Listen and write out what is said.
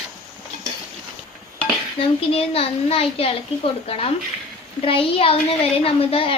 നമുക്കിനി ഇത് നന്നായിട്ട് ഇളക്കി കൊടുക്കണം. ഡ്രൈ ആവുന്ന വരെ നമ്മളിത്.